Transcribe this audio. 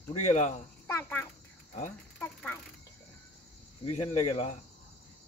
कुठे गेला? हा, ट्युशनला गेला.